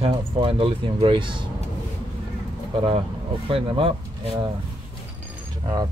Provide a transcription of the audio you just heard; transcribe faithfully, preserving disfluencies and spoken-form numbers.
Can't find the lithium grease, but uh, I'll clean them up and uh, I've